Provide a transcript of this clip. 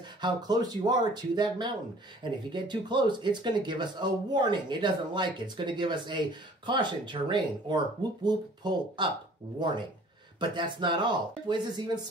How close you are to that mountain. And if you get too close, it's going to give us a warning. It doesn't like it. It's going to give us a caution terrain or whoop whoop pull up warning. But that's not all. Chipwiz is even